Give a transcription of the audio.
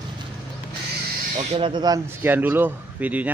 Oke lah teman-teman, sekian dulu videonya.